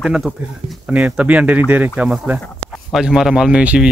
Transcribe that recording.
ना तो फिर अपने तभी अंडे नहीं दे रहे, क्या मसला है। आज हमारा माल मवेशी भी।